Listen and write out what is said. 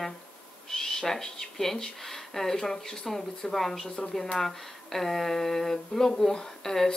6, 5. Już Wam jakiś czas temu obiecywałam, że zrobię na blogu.